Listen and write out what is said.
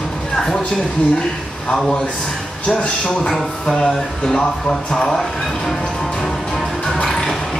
Fortunately, I was just short of the lifeguard tower.